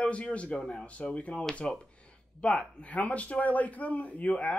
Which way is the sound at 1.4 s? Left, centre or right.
Centre.